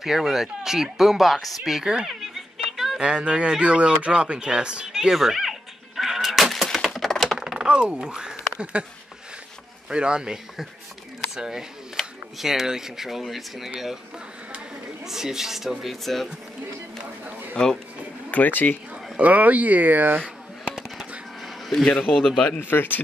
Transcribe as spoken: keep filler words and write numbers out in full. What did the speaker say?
Here with a cheap boombox speaker, and they're gonna do a little dropping test. Give her. Oh! Right on me. Sorry. You can't really control where it's gonna go. See if she still boots up. Oh, glitchy. Oh yeah. But you gotta hold a button for it to